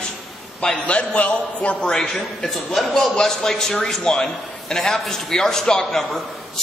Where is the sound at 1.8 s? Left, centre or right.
Centre.